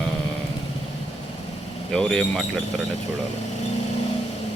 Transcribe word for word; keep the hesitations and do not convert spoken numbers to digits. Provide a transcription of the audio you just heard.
ఎవరు ఏం మాట్లాడతారనేది చూడాలి.